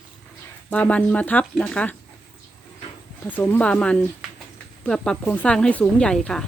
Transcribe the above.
บามันมาทับนะคะ ผสมบามัน เพื่อปรับโครงสร้างให้สูงใหญ่ค่ะ